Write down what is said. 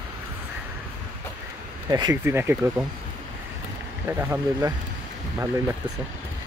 এক এক দিন এক এক রকম। আলহামদুলিল্লাহ ভালোই লাগতেছে।